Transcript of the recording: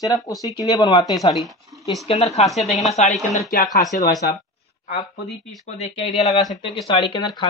सिर्फ उसी के लिए बनवाते हैं साड़ी। इसके अंदर खासियत देखना, साड़ी के अंदर क्या खासियत भाई साहब, आप खुद ही पीस को देख के आइडिया लगा सकते हो कि साड़ी के अंदर।